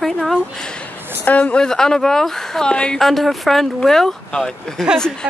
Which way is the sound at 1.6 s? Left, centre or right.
Centre.